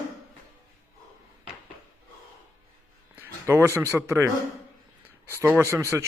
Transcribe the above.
183. 184.